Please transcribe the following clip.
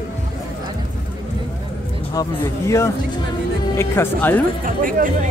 Dann haben wir hier Eckers Alm.